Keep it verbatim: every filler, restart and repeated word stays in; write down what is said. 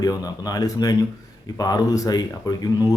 ആവുന്നത്. അപ്പോൾ നാല് ദിവസം കഴിഞ്ഞു, ഇപ്പോൾ ആറ് ദിവസമായി, അപ്പോഴേക്കും നൂറ്.